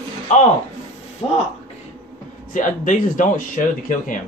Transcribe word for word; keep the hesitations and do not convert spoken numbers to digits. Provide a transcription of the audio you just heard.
Oh, fuck. See, I, they just don't show the kill cam.